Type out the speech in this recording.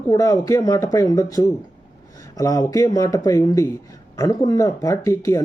కూడా ఒకే మాటపై ఉండొచ్చు. అలా ఒకే మాటపై ఉండి అనుకున్న పార్టీకి.